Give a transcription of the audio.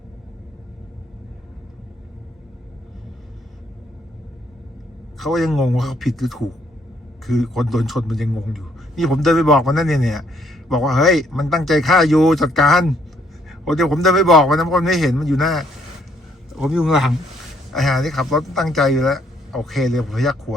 เขาก็ยังงงว่าเขาผิดหรือถูก คือคนโดนชนมันยังงงอยู่ นี่ผมเดินไปบอกมันนั่นเนี่ย บอกว่าเฮ้ยมันตั้งใจฆ่าอยู่จัดการ ผมเดี๋ยวผมเดินไปบอกมันนะเพราะมันไม่เห็นมันอยู่หน้า ผมอยู่ข้างหลัง ไอ้ห่านี่ขับรถตั้งใจอยู่แล้ว โอเคเลยผมพยักหัว